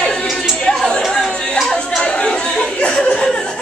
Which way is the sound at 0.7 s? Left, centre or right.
Centre.